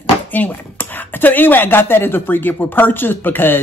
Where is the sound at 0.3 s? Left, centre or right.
Left.